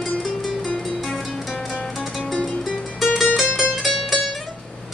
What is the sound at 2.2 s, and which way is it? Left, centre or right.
Music, centre.